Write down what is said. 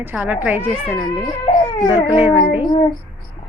చాలా ట్రై చేశానండి, దొరకలేవండి.